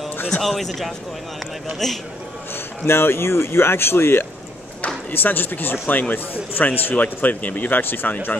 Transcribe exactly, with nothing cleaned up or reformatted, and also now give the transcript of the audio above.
There's always a draft going on in my building. Now, you, you actually, it's not just because you're playing with friends who like to play the game, but you've actually found enjoyment.